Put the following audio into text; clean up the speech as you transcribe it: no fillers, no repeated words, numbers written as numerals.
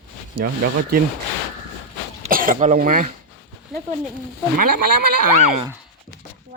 เดี๋ยวก็กิน แล้วก็ลงมา แล้วตัวนี้ มาแล้วมาแล้วมาแล้ว